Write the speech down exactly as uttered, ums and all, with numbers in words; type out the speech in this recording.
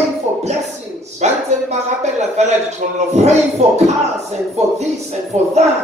For blessings, Ba ntseng ba rapella fela ditlhohonolofatso. Praying for cars and for this and for that.